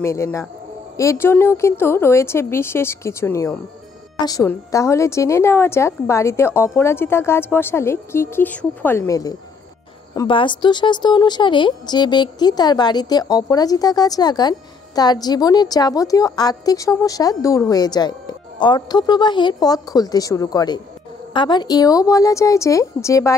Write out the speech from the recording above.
মেলে না। এর জন্যেও কিন্তু রয়েছে বিশেষ কিছু নিয়ম। আসুন তাহলে জেনে নেওয়া যাক বাড়িতে অপরাজিতা গাছ বসালে কি কি সুফল মেলে। বাস্তুশাস্ত্র অনুসারে যে ব্যক্তি তার বাড়িতে অপরাজিতা গাছ লাগান তার জীবনের যাবতীয় আর্থিক সমস্যা দূর হয়ে যায়, অর্থপ্রবাহের পথ খুলতে শুরু করে। আবার এও বলা যায় যে যে